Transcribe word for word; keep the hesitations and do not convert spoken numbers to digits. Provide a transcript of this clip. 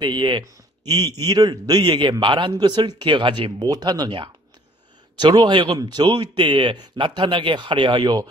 때에 이 일을 너희에게 말한 것을 기억하지 못하느냐? 저로 하여금 저의 때에 나타나게 하려 하여.